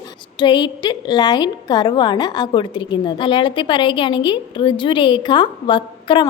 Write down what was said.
Straight line കർവാണ് ആ കൊടുത്തിരിക്കുന്നത്. മലയാളത്തിൽ പറയുകയാണെങ്കിൽ ഋജുരേഖ വക്രം.